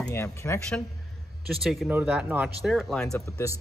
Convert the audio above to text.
Amp connection. Just take a note of that notch there. It lines up with this